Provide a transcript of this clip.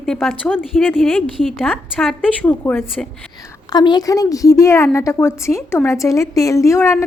দেখতে পাচ্ছ ধীরে ধীরে ঘিটা ছাড়তে শুরু করেছে। আমি এখানে ঘি দিয়ে রান্নাটা করছি, তোমরা চাইলে তেল দিয়েও রান্না।